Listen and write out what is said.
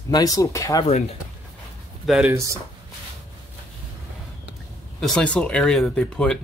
Nice little cavern that is this nice little area that they put.